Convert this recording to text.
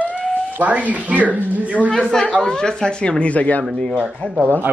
Why are you here? You were just like, I was just texting him and he's like, yeah, I'm in New York. Hi, Bubba.